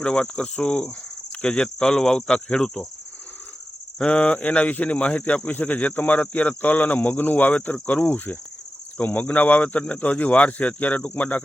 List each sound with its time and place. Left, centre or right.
0.0 s cricket: centre
3.9 s speech: centre